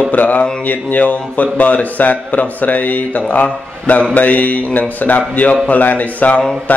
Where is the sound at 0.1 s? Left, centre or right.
Left.